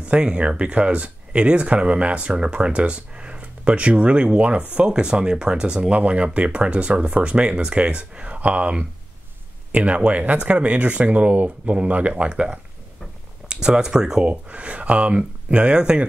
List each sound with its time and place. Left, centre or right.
0.0 s speech: right
4.8 s speech: right
13.5 s speech: centre
14.2 s speech: right